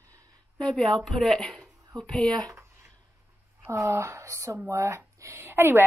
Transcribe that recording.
Maybe I'll put it up here or somewhere. Anyway,